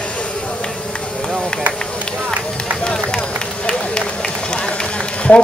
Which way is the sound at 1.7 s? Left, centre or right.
Left.